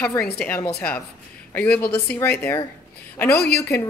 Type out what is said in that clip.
Coverings do animals have? Are you able to see right there? I know you can.